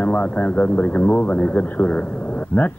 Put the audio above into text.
A lot of times doesn't, but he can move and he's a good shooter. Next.